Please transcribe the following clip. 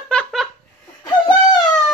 Hello!